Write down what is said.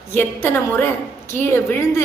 எத்தனை முறை கீழே விழுந்து.